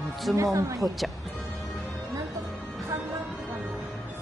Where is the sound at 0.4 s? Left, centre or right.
Right.